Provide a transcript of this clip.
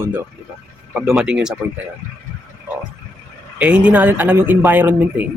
Mundo, di ba? Pag dumating yun sa point na yun. Oh. Eh, hindi natin alam yung environment eh.